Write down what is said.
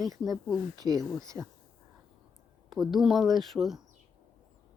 Них не вийшло. Подумали, що.